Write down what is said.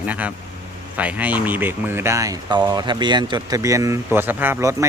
นะครับ ใส่ให้มีเบรกมือได้ ต่อทะเบียนจดทะเบียนตรวจสภาพรถไม่